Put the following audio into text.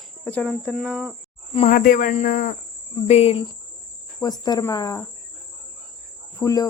त्याच्यानंतर महादेवांना बेल, वस्त्रमाळा, फुलं.